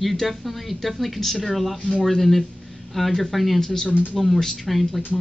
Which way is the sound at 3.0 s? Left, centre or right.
Centre.